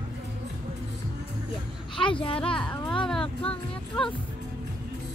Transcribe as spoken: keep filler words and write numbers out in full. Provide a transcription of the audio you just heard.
حجر ورقة مقص.